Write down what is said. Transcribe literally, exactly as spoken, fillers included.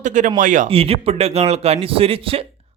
മായ ഇരിപ്പിടങ്ങൾക്കനുസരിച്ച്.